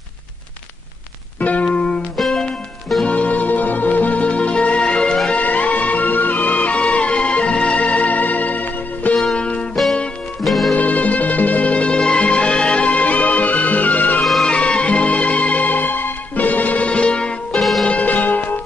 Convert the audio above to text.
(no speech)